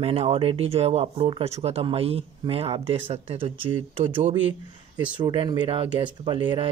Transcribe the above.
मैंने ऑलरेडी जो है वो अपलोड कर चुका था मई में, आप देख सकते हैं। तो जो भी स्टूडेंट मेरा गेस पेपर ले रहा है।